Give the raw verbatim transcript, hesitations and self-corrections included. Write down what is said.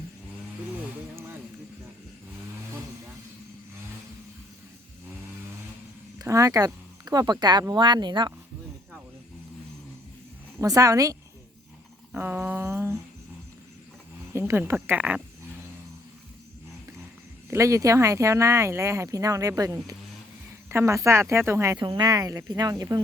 เป็นหมู่เป็นหยังมาเนี่ยคือจะ คนหูจัก เขาหากัดคือว่าประกาศเมื่อวานนี่เนาะ มื้อนี้เช้านี่ เมื่อเช้านี้ อ๋อ เห็นเพิ่นประกาศ ก็เลยอยู่แถวไฮ่แถวหน้าแหละให้พี่น้องได้เบิ่ง ธรรมชาติแถวตรงไฮ่ตรงหน้าแหละพี่น้องอย่าเพิ่ง